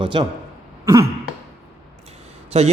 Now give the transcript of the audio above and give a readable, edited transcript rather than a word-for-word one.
거죠. 자,